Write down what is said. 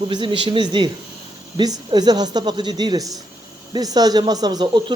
Bu bizim işimiz değil. Biz özel hasta bakıcı değiliz. Biz sadece masamıza otur.